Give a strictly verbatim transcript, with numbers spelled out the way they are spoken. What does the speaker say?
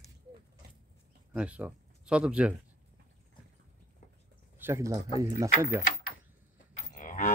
Aí só. Solta o bezerro. Cheque de lá, aí na frente dela.